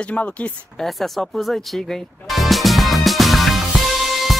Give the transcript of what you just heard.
De maluquice. Essa é só pros antigos, hein?